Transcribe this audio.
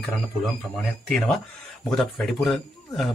කරන්න පුළුවන් ප්‍රමාණයක් තියෙනවා. මොකද අපි වැඩිපුර